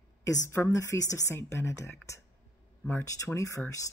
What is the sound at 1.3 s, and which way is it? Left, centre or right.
Speech, left.